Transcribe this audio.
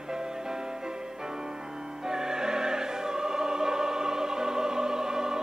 (no speech)